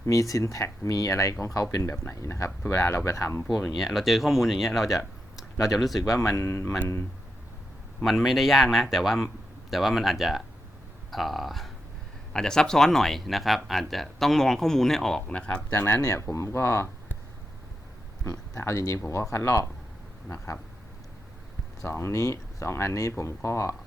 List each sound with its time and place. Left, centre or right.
0.0 s speech: left
3.8 s speech: centre
6.1 s speech: left
8.0 s speech: centre
15.3 s speech: centre
16.0 s speech: left
16.2 s speech: left
18.3 s speech: left
21.8 s speech: left